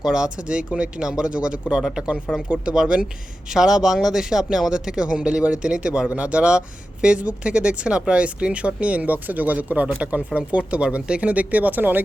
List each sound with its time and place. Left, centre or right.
0.0 s speech: centre; by 12.0 s right